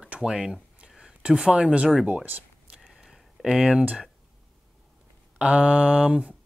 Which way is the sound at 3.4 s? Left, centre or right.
Centre.